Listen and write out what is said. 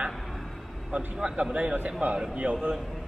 Còn khi các bạn cầm ở đây nó sẽ mở được nhiều hơn.